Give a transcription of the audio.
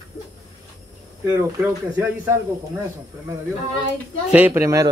Pero creo que sí, ahí salgo con eso, primero Dios. Ay, ya. Sí, primero.